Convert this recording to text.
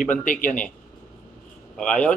Give and take yan eh. Pag ayaw.